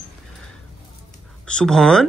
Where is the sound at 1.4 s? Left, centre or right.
Centre.